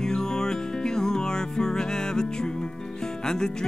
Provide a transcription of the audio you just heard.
You are forever true, and the dream.